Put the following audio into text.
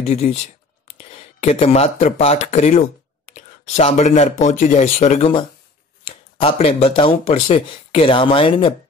દીધી છે કે તે માત્ર પાઠ કરી લો, સાંભળનાર પહોંચી જાય સ્વર્ગમાં. આપણે બતાવવું પડશે કે રામાયણને.